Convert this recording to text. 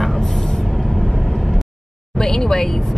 But anyways,